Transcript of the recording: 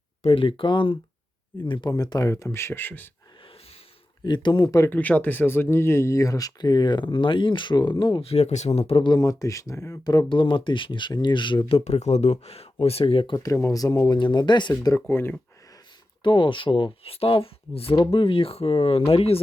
Пелікан, і не пам'ятаю там ще щось. І тому переключатися з однієї іграшки на іншу, ну, якось воно проблематичніше, ніж, до прикладу, ось як отримав замовлення на 10 драконів, то що, встав, зробив їх, нарізав.